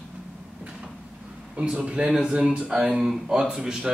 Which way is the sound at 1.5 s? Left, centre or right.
Right.